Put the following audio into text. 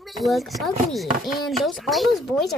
look ugly. And all those boys are.